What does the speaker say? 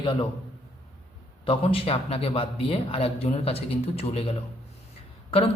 গেল, তখন সে আপনাকে বাদ দিয়ে আর একজনের কাছে কিন্তু চলে গেল। কারণ।